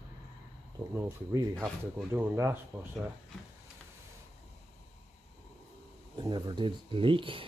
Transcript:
Don't know if we really have to go doing that, but it never did leak.